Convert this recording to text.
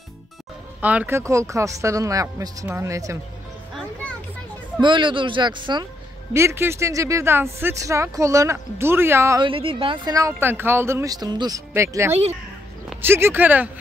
Arka kol kaslarınla yapmışsın anneciğim. Böyle duracaksın. 1 2 3 deyince birden sıçra kollarını. Dur ya, öyle değil. Ben seni alttan kaldırmıştım. Dur bekle. Hayır. Çık yukarı.